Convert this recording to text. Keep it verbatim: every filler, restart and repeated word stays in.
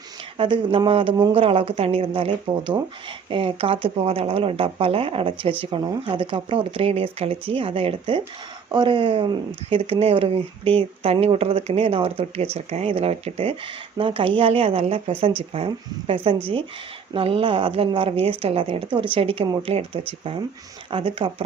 அது நம்ம அது முங்குற அளவுக்கு தண்ணி இருந்தாலே போதும். காற்று போகாத அளவில் ஒரு டப்பாவில் அடைச்சி வச்சுக்கணும். அதுக்கப்புறம் ஒரு த்ரீ டேஸ் கழித்து அதை எடுத்து ஒரு இதுக்குன்னே ஒரு இப்படி தண்ணி விட்றதுக்குன்னே நான் ஒரு தொட்டி வச்சுருக்கேன். இதில் விட்டுட்டு நான் கையாலே அதை நல்லா பிசைஞ்சிப்பேன். பிசைஞ்சி நல்லா அதில் வர வேஸ்ட் எல்லாத்தையும் எடுத்து ஒரு செடிக்கு மூட்டில் எடுத்து வச்சுப்பேன். அதுக்கப்புறம்.